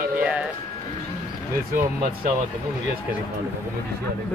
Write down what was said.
Mi sono ammazzato, non riesco a rifarlo, ma come diceva.